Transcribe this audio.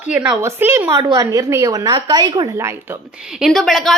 ವಸೂಲಿ ಮಾಡುವ ನಿರ್ಣಯವನ್ನ ಕೈಗೊಳ್ಳಲಾಯಿತು. ಇಂದು ಬೆಳಗಾವಿ.